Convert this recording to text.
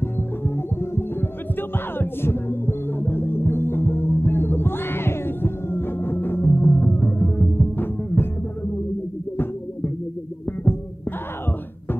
It's too much! Please! Oh!